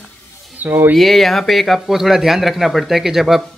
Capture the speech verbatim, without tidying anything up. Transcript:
सो, ये यहाँ पे एक आपको थोड़ा ध्यान रखना पड़ता है कि जब आप।